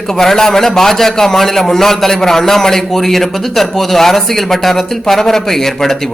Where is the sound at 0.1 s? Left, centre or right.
Centre.